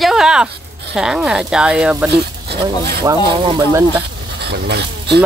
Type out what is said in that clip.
Chú ha. Sáng trời bình hoàng hôn bình minh ta. Bình minh.